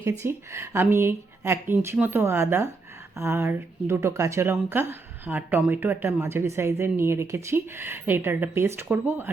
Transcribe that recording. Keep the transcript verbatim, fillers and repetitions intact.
রেখেছি আমি এক ইঞ্চি মতো আদা আর দুটো কাঁচা লঙ্কা আর টমেটো একটা মাঝারি সাইজের নিয়ে রেখেছি। এটা একটা পেস্ট করব। আর।